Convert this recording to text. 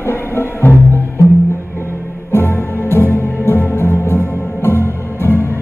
(no speech)